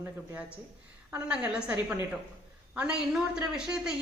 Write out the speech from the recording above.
பொண்ணுக்கு இப்படி ஆச்சு, ஆனால் நாங்கள் எல்லாம் சரி பண்ணிட்டோம். ஆனால் இன்னொருத்தர் விஷயத்தை.